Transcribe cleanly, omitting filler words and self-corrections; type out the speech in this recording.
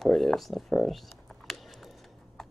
Corey Davis in the first.